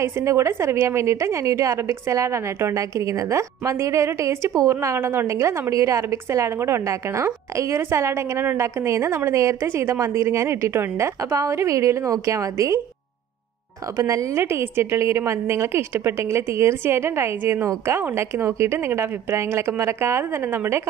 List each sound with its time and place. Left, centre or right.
0.0 s a woman's voice: right
13.9 s a woman's voice: right
14.4 s a woman's voice: right